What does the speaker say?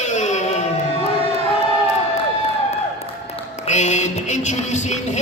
And introducing